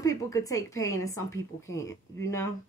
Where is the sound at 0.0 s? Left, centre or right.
Centre.